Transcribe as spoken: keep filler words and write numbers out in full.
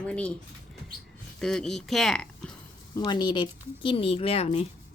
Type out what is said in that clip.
มื้อนี้ ตึกอีกแท้ งวดนี้ได้กินอีกแล้วนี่